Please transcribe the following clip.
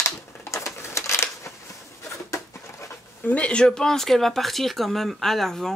Mais je pense qu'elle va partir quand même à l'avant.